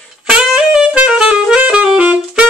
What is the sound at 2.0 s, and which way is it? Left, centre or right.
Saxophone, right.